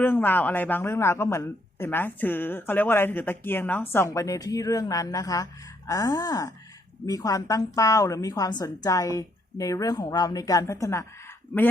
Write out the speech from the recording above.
รื่องราวอะไรบางเรื่องราวก็เหมือนเห็นไหมถือเขาเรียกว่าอะไรถือตะเกียงเนาะส่องไปในที่เรื่องนั้นนะคะ มีความตั้งเป้าหรือมีความสนใจในเรื่องของเราในการพัฒนาไม่ใช่